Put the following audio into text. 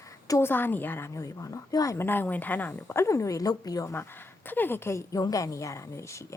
စူးစမ်းနေရတာမျိုးတွေပေါ့နော်ပြောရရင်မနိုင်ဝန်ထမ်းတာမျိုးပေါ့။အဲ့လိုမျိုးတွေလုပ်ပြီးတော့မှခက်ခက်ခဲခဲရုန်းကန်နေရတာမျိုးရှိတယ်။